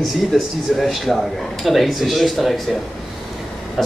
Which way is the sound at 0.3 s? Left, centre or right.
Centre.